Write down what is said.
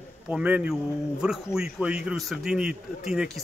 Po meni u vrhu i koji igraju u sredini, ti neki.